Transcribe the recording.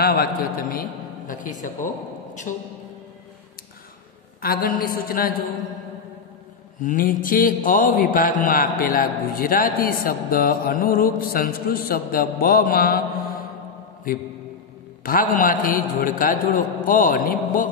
વાક્યો તમે લખી શકો છો. આગળની સૂચના જુઓ. નીચે અ વિભાગમાં આપેલા ગુજરાતી શબ્દ અનુરૂપ સંસ્કૃત શબ્દ બમાં વિભાગમાંથી જોડકા જોડો. અ અને બ.